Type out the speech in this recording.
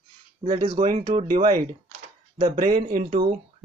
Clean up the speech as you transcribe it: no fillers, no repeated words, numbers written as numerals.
That is going to divide the brain into